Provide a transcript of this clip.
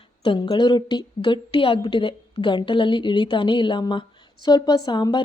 ತಂಗಳ ರೊಟ್ಟಿ ಗಟ್ಟಿ ಆಗ್ಬಿಟ್ಟಿದೆ, ಗಂಟಲಲ್ಲಿ ಇಳಿತಾನೇ ಇಲ್ಲ ಅಮ್ಮ. ಸ್ವಲ್ಪ ಸಾಂಬಾರು.